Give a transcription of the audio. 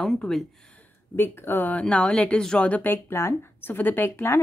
Twill. Now let us draw the peg plan. So for the peg plan,